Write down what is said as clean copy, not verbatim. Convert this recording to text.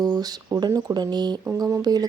உடனுக்குடனே உங்கள் மொபைலுக்கு.